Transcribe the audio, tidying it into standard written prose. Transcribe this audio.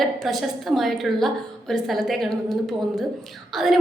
പ്രശസ്തമായിട്ടുള്ള ഒരു സ്ഥലത്തേക്കാണ് നമ്മളിന്ന് പോകുന്നത്. അതിന്.